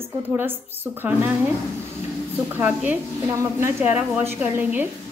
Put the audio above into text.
इसको थोड़ा सुखाना है, सुखा के फिर हम अपना चेहरा वॉश कर लेंगे।